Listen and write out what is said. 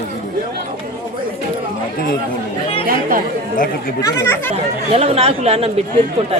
ఎంత నిలవ నాకులు అన్నం పెట్టి పెరుక్కుంటారు.